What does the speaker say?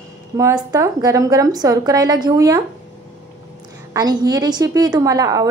मस्त गरम गरम सर्व करायला घेऊया. आणि ही रेसिपी तुम्हाला आवडली.